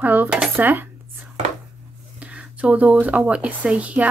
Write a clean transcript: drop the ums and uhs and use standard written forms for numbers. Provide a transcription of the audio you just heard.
12 sets. So those are what you see here.